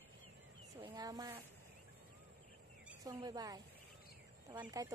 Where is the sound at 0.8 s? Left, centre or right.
Centre.